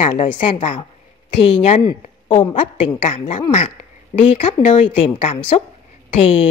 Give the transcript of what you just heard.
Trả lời xen vào, thi nhân ôm ấp tình cảm lãng mạn, đi khắp nơi tìm cảm xúc thì.